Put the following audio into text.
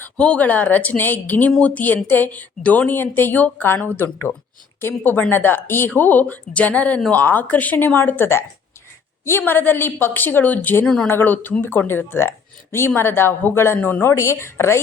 ಹೂಗಳ ರಚನೆ ಗಿಣಿಮೂತಿಯಂತೆ ದೋಣಿಯಂತೆಯೂ ಕಾಣುವುದುಂಟು. ಕೆಂಪು ಬಣ್ಣದ ಈ ಹೂವು ಜನರನ್ನು ಆಕರ್ಷಣೆ ಮಾಡುತ್ತದೆ. ಈ ಮರದಲ್ಲಿ ಪಕ್ಷಿಗಳು, ಜೇನುನೊಣಗಳು ತುಂಬಿಕೊಂಡಿರುತ್ತದೆ. ಈ ಮರದ ಹೂಗಳನ್ನು ನೋಡಿ.